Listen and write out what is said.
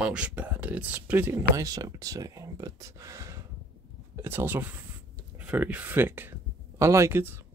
Mousepad. It's pretty nice, I would say, but it's also very thick. I like it.